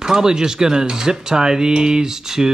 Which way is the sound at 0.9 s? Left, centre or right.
Centre.